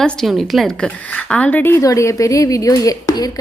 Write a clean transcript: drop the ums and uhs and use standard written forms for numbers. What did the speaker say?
First யூனிட்டில் இருக்குது. Already இதோடைய பெரிய வீடியோ.